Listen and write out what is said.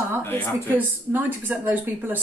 It's because 90% of those people are